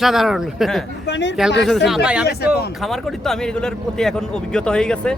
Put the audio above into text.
সাধারণ। ক্যালকুলেশন। না ভাই, আমি তো খামার করি, তো আমি এগুলোর প্রতি এখন অভিজ্ঞতা হয়ে গেছে।